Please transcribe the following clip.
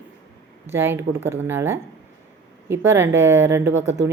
Joint கொடுக்கறதுனால. இப்போ ரெண்டு பக்கம் துணி.